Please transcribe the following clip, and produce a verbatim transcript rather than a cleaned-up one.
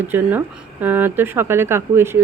জন্য। তো সকালে কাকু এসে।